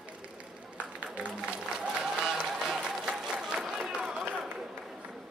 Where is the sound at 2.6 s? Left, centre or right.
Centre.